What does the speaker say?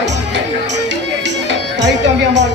তাই তো আমি আমার।